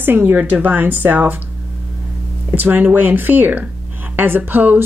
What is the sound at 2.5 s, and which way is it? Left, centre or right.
A woman's voice, right.